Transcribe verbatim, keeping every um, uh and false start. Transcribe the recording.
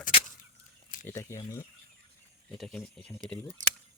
এটাকে আমি এটাকে আমি এখানে কেটে দিব।